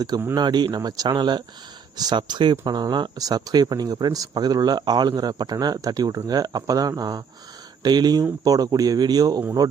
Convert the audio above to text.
அதுக்கு முன்னாடி நம்ம சேனலை சப்ஸ்கிரைப் பண்ணலன்னா சப்ஸ்கிரைப் பண்ணிங்க ஃப்ரெண்ட்ஸ். பக்கத்தில் உள்ள ஆளுங்கிற பட்டனை தட்டி விட்ருங்க. அப்போ தான் நான் டெய்லியும் போடக்கூடிய வீடியோ உங்கள்.